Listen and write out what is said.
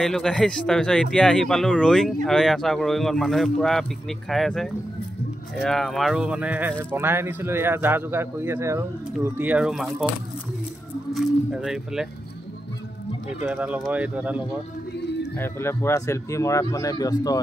আহিলোঁ গাইজ। তাৰপিছত এতিয়া আহি পালোঁ ৰয়িং। আৰু এয়া চাওক, ৰয়িঙত মানুহে পূৰা পিকনিক খাই আছে। এয়া আমাৰো মানে বনাই আনিছিলোঁ, এয়া যা যোগাৰ কৰি আছে আৰু ৰুটি আৰু মাংস। তাৰপিছত এইফালে এইটো এটা লগৰ, এইটো এটা লগৰ, এইফালে পূৰা চেলফি মৰাত মানে ব্যস্ত।